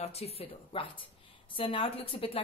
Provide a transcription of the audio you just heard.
Not to fiddle. Right. So now it looks a bit like